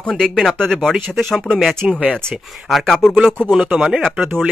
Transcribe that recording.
তখন দেখবেন আপনাদের বডির সাথে সম্পূর্ণ ম্যাচিং হয়ে আছে। আর কাপড়গুলো খুব উন্নত মানের, আপনারা ধরলে।